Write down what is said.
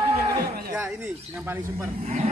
Ya, ini yang paling super.